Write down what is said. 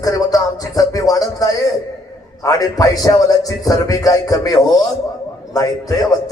म्हणतो आमची चरबी वाढत नाही आणि पैशावाल्याची चरबी काही कमी होत नाही. ते.